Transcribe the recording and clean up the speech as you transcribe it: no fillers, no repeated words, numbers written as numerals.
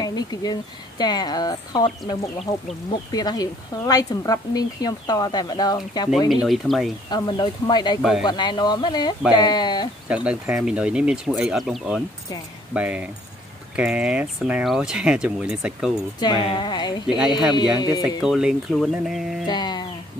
នេះគឺយើងចាថតនៅមុខម្ហូបមួយមុខទៀតហើយ រៀងប្លែកសម្រាប់នាងខ្ញុំផ្ទាល់តែម្ដងចា។ នេះមីនុយថ្មី មីនុយថ្មីដែលគូគាត់ណែនាំណា។ ចា ចង់ដឹងថាមីនុយនេះមានឈ្មោះអីអត់បងប្អូន? ចា បាទ ផ្កាស្នោចា ជាមួយនឹងសាច់គោ។ បាទ យើងអាចហៅម្យ៉ាងទៀត សាច់គោលេងខ្លួនណាណា។ ចា។